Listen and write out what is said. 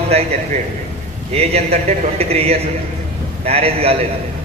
తాగి చనిపోయాడు. ఏజ్ ఎంత అంటే 23 ఇయర్స్, మ్యారేజ్ కాలేదు.